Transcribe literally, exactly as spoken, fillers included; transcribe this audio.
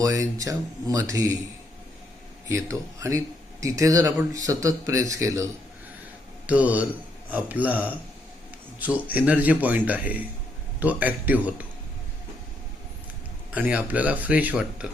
भुवयांच्या मध्ये येतो आणि तिथे जर आपण सतत प्रेस केलं तर आपला जो एनर्जी पॉईंट आहे तो ॲक्टिव्ह होतो आणि आपल्याला फ्रेश वाटतं.